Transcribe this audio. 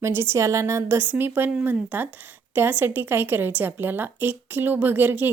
म्हणजेच याला ना दसमी पण म्हणतात. त्यासाठी काय करायचे आपल्याला, 1 किलो भगर घ्यायची.